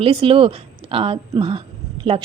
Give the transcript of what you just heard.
పోలీసులు.